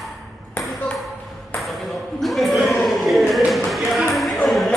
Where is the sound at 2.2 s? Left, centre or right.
Centre.